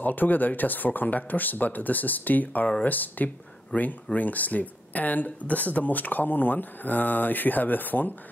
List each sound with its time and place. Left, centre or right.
0.0 s speech: left